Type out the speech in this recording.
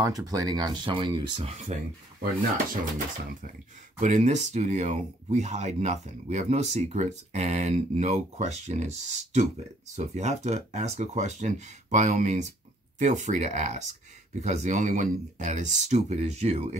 Contemplating on showing you something or not showing you something. But in this studio, we hide nothing. We have no secrets and no question is stupid. So if you have to ask a question, by all means, feel free to ask, because the only one that is stupid is you.